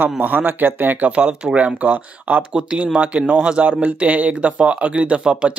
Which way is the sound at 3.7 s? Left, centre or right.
Right.